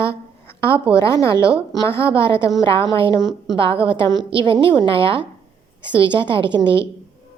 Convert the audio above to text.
ఆ పురాణాల్లో మహాభారతం, రామాయణం, భాగవతం ఇవన్నీ ఉన్నాయా? సుజాత అడిగింది.